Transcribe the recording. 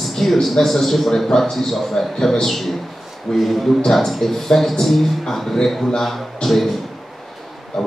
Skills necessary for the practice of chemistry, we looked at effective and regular training.